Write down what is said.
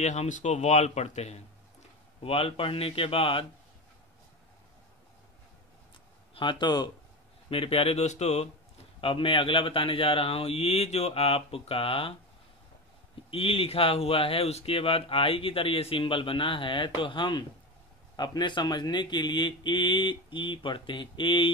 ये हम इसको वॉल पढ़ते हैं। वॉल पढ़ने के बाद, हाँ तो मेरे प्यारे दोस्तों, अब मैं अगला बताने जा रहा हूँ। ये जो आपका ई लिखा हुआ है उसके बाद आई की तरह ये सिंबल बना है, तो हम अपने समझने के लिए ए ई पढ़ते हैं। ए।